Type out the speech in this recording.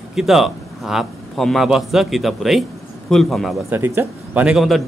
कि त हाफ फर्ममा बस्छ कि त पुरै फुल फर्ममा बस्छ, ठिक छ। भनेको मतलब।